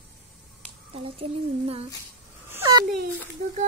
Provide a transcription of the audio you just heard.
വെള്ളത്തിൽ നിന്നാ.